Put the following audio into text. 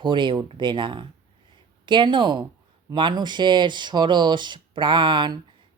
ভরে উঠবে না? কেন মানুষের সরস প্রাণ?